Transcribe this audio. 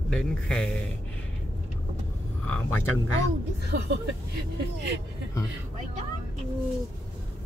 Đến khè Bà Chân cái. Oh, this is cool. Right there.